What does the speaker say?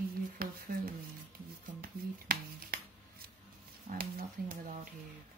You fulfill me, you complete me. I'm nothing without you.